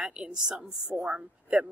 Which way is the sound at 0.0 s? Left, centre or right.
Centre.